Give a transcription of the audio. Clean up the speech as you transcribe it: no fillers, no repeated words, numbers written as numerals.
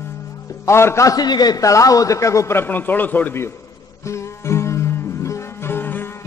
और काशी जी के तालाब हो जके के ऊपर अपनो चोळो छोड़ दियो।